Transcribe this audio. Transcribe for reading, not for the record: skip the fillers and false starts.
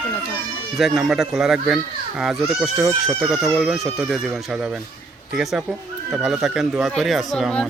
খোলা থাকবে। যাক, নাম্বারটা খোলা রাখবেন। আর যত কষ্ট হোক সত্য কথা বলবেন, সত্য দিয়ে জীবন সাজাবেন। ঠিক আছে আপু, তো ভালো থাকেন, দোয়া করি। আসসালামু।